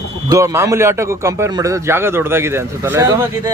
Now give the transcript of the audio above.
ಮಾಮೂಲಿ ಆಟೋಗೂ ಕಂಪೇರ್ ಮಾಡಿದ್ರೆ ಜಾಗ ದೊಡ್ಡದಾಗಿದೆ ಅನ್ಸುತ್ತಲ್ಲ ಇದು? ವಿಶಾಲವಾಗಿದೆ.